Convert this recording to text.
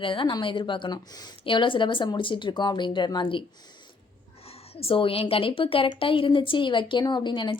தான் நம்ம எதிர்பார்க்கணும், எவ்வளோ சிலபஸை முடிச்சிட்ருக்கோம் அப்படின்ற மாதிரி. ஸோ என் கணிப்பு கரெக்டாக இருந்துச்சு, வைக்கணும் அப்படின்னு நினச்சி.